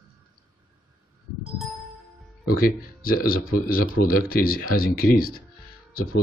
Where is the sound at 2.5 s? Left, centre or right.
Left.